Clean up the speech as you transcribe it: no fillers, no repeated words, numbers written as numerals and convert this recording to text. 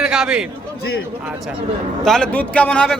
গাভী। জি। আচ্ছা, তাহলে দুধ কেমন হবে?